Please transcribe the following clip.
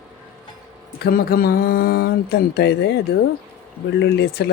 ಘಮ ಘಮ ಅಂತಂತ ಇದೆ ಅದು. ಬೆಳ್ಳುಳ್ಳಿ ಹೆಸರು.